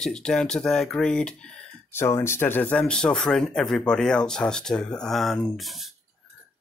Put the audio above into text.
It's down to their greed. So instead of them suffering, everybody else has to. And